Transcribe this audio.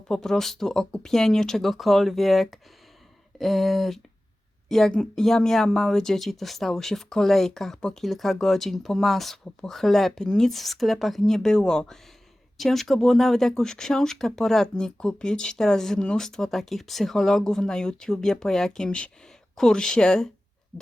Po prostu o kupienie czegokolwiek. Jak ja miałam małe dzieci, to stało się w kolejkach po kilka godzin, po masło, po chleb. Nic w sklepach nie było. Ciężko było nawet jakąś książkę, poradnik kupić. Teraz jest mnóstwo takich psychologów na YouTubie po jakimś kursie.